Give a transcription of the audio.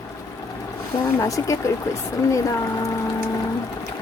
자, 맛있게 끓고 있습니다.